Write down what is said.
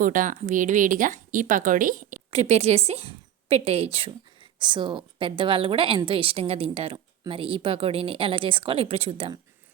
పూట వేడివేడిగా ఈ పకోడీ ప్రిపేర్ చేసి పెట్టేయచ్చు. సో పెద్దవాళ్ళు కూడా ఎంతో ఇష్టంగా తింటారు. మరి ఈ పకోడీని ఎలా చేసుకోవాలో ఇప్పుడు చూద్దాం.